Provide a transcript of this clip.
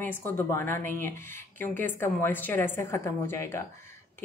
इसको दबाना नहीं है क्योंकि इसका मॉइस्चर ऐसे ख़त्म हो जाएगा।